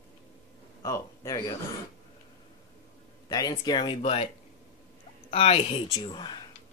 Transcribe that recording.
Oh, there we go. That didn't scare me, but I hate you.